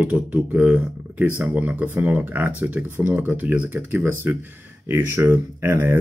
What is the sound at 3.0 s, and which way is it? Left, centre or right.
Speech, right.